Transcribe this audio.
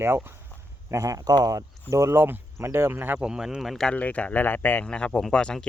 แล้ว นะฮะก็โดนลมเหมือนเดิมนะครับผมเหมือนกันเลยกับหลาย ๆ แปลงนะครับผมก็สังเกต